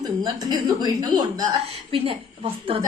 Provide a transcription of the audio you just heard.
തിന്നിട്ട് തൊയിലും കൊണ്ടാ. പിന്നെ വസ്ത്ര.